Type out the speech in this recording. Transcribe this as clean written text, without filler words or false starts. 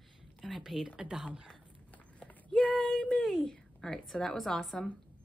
And I paid $1. Yay me! All right, so that was awesome.